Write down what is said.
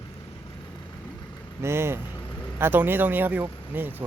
นี่ อ่ะตรงนี้ตรงนี้ครับพี่อุ๊บนี่สวย